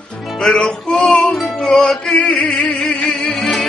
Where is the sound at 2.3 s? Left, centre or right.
Centre.